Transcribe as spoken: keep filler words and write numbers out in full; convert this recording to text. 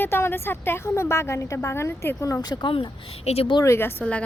যেহেতু আমাদের ছাদটা এখনও বাগান, এটা বাগানের থেকে কোনো অংশ কম না। এই যে বড়ই গাছও লাগানো।